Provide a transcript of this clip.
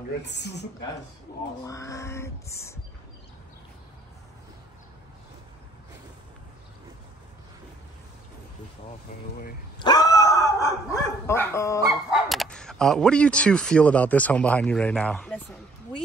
That's awesome. What? This off right away. Uh-oh. What do you two feel about this home behind you right now? Listen, we